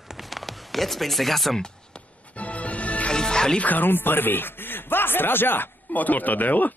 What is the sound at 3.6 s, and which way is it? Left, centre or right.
Speech, left.